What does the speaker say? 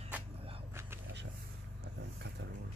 Tash, ka 4 orë.